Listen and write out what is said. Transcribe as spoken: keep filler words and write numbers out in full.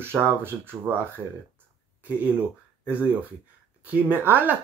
שווא של תשובה אחרת. כאילו, איזה יופי. כי מעל.